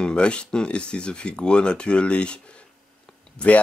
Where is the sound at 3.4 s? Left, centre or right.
Left.